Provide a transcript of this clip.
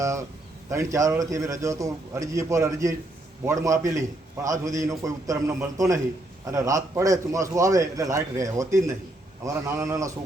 3-4 વર્ષથી અમે રજૂઆતો અરજી પર અરજી બોર્ડમાં આપેલી, પણ આજ સુધી એનો કોઈ ઉત્તર અમને મળતો નહીં. અને રાત પડે, ચોમાસું આવે એટલે લાઇટ રહે હોતી જ નહીં. અમારા નાના નાના છોકરા.